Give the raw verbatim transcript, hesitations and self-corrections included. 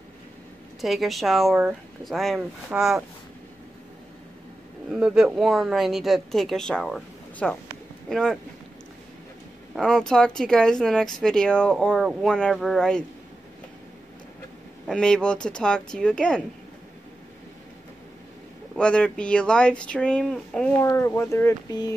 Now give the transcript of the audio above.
Take a shower, 'cause I am hot. I'm a bit warm and I need to take a shower. So, you know what? I'll talk to you guys in the next video, or whenever I am able to talk to you again. Whether it be a live stream or whether it be